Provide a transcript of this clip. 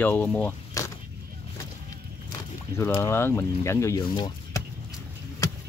Vô mua. Số lượng lớn mình dẫn vô vườn mua.